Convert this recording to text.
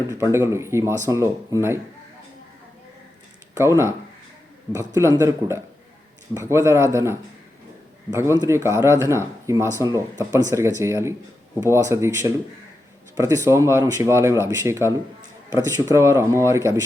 పండుగలు ఈ మాసంలో ఉన్నాయి. కావున భక్తులందరూ కూడా భగవదారాధన, భగవంతుని యొక్క ఆరాధన ఈ మాసంలో తప్పనిసరిగా చేయాలి. ఉపవాస దీక్షలు, ప్రతి సోమవారం శివాలయంలో అభిషేకాలు, ప్రతి శుక్రవారం అమ్మవారికి అభిషేకాలు.